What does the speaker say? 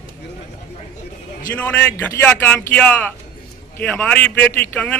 जिन्होंने घटिया काम किया कि हमारी बेटी कंगना।